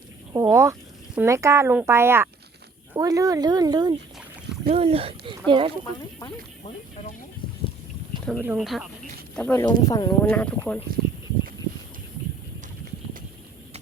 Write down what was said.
โห ผมไม่กล้าลงไปอ่ะ อุ้ยลื่นลื่นลื่น ลื่นลื่นเดี๋ยวนะทุกคน มานี่มานี่มานี่ไปลงนู้น ต้องไปลงทางต้องไปลงฝั่งนู้นนะทุกคน